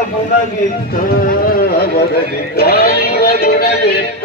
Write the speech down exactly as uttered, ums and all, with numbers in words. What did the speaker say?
ಗುಣವಿತ್ತ ಅವರಲ್ಲಿ ಕಾಯುವ ಗುಣವಿತ್ತ.